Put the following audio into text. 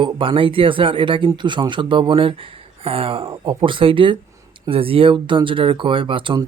বানাইতে আছে। আর এটা কিন্তু সংসদ ভবনের অপর সাইডে যে জিয়া উদ্যান যেটা কয় বা।